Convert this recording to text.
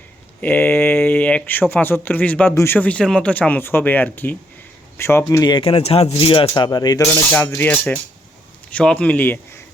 এই 175 পিস বা 200 পিসের মতো চামচ হবে আর কি, সব মিলিয়ে। এখানে ঝাঁঝরিও আছে, আবার এই ধরনের ঝাঁঝরি আছে, সব মিলিয়ে।